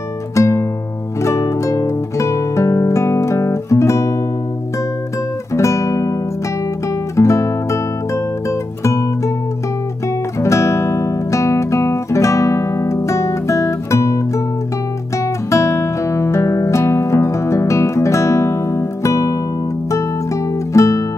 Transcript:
(no speech)